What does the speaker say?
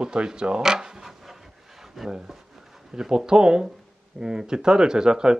붙어 있죠. 네. 이게 보통 기타를 제작할